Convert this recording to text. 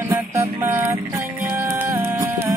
Menatap matanya.